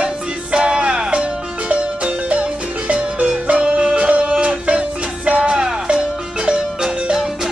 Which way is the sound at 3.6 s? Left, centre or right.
Right.